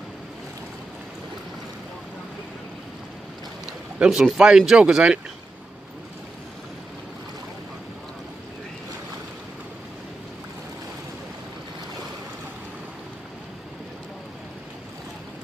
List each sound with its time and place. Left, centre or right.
4.0 s speech: centre